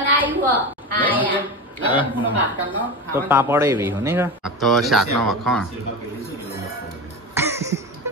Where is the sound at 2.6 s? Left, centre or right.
Centre.